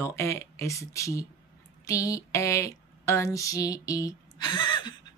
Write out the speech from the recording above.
WAST DANCE。